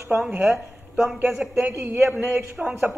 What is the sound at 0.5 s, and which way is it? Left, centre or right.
Speech, centre.